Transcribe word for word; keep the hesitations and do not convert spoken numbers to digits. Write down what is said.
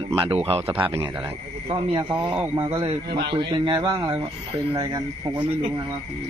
มาดูเขาสภาพเป็นไงตอนแรก ก็เมียเขาออกมาก็เลยมาคุยเป็นไงบ้างอะไรเป็นอะไรกัน ผมก็ไม่รู้ไงว่า